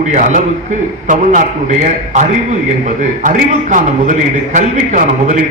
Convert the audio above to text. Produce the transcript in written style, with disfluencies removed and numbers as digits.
அளவுக்கு தமிழ்நாட்டினுடைய அறிவு என்பது, அறிவுக்கான முதலீடு, கல்விக்கான முதலீடு.